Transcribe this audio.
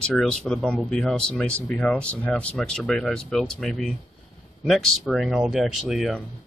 Materials for the bumblebee house and mason bee house and have some extra bait hives built. Maybe next spring I'll actually